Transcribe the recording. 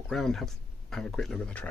Round, have a quick look at the track.